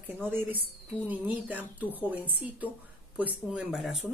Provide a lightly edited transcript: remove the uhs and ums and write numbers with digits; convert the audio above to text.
Que no debes tu niñita, tu jovencito, pues un embarazo.